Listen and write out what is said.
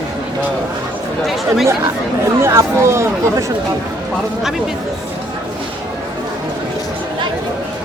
এমনি আপু প্রফেশন কি? আমি বিজনেস।